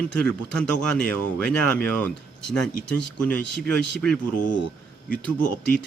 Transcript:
를 못한다고 하네요. 왜냐하면 지난 2019년 12월 10일부로 유튜브 업데이트.